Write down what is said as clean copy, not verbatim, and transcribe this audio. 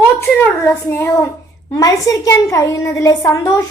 സ്പോർട്സിനോടുള്ള സ്നേഹവും മത്സരിക്കാൻ കഴിയുന്നതിലെ സന്തോഷവും.